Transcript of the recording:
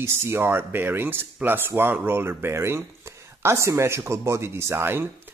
ECR bearings plus one roller bearing, asymmetrical body design,